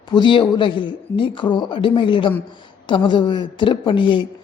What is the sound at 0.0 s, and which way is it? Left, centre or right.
A man's voice, centre.